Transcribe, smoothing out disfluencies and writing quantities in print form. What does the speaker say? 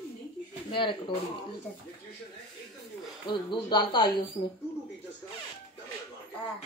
मेरे कटोरी वो दूध डालता आई उसमें।